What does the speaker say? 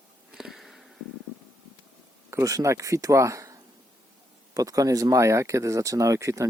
Kruszyna kwitła pod koniec maja, kiedy zaczynały kwitnąć